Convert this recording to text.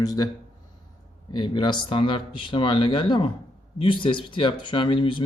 Günümüzde biraz standart bir işlem haline geldi ama yüz tespiti yaptı. Şu an benim yüzümü.